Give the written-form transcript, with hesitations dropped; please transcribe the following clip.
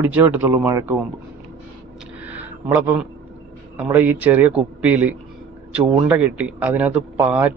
പിടിച്ചേ പറ്റത്തുള്ളൂ മഴയ്ക്ക് മുമ്പ്. നമ്മളപ്പം നമ്മുടെ ഈ ചെറിയ കുപ്പിയിൽ ചൂണ്ട കെട്ടി അതിനകത്ത്.